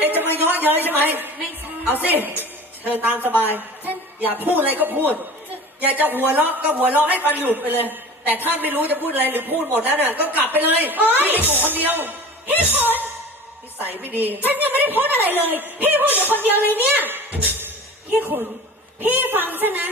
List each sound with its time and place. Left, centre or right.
0.0 s a sound: right
0.9 s a woman's voice: right
18.9 s a woman's voice: right